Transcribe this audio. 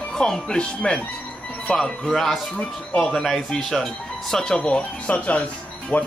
Accomplishment for a grassroots organization such as what